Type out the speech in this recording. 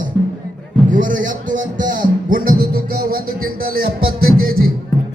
ಇವರು ಎತ್ತುವಂತ ಗುಂಡದ ತೂಕ 1 quintal 70 KG.